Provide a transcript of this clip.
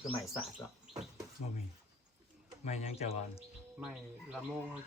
คือไม้สาดเนาะ บ่มี ไม้หยังจะว่า ไม้ละโมง